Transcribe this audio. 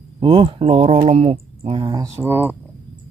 Loro lemu. Masuk.